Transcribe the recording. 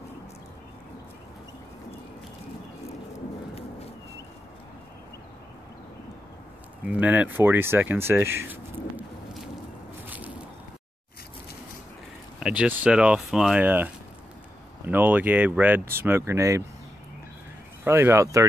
Minute 40 seconds-ish. I just set off my Enola Gay red smoke grenade. Probably about 30